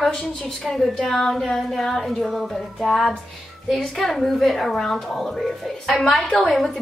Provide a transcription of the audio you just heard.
Motions, you just kind of go down, down, down, and do a little bit of dabs. So you just kind of move it around all over your face. I might go in with the